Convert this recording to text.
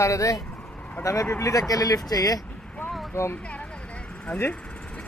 आ रहे थे, बट हमें पिपली तक के लिए लिफ्ट चाहिए, तो हम हाँ जी।